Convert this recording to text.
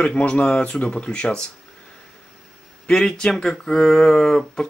Можно отсюда подключаться. Перед тем, как